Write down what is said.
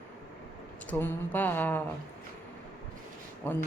ತುಂಬ. ಒಂದು.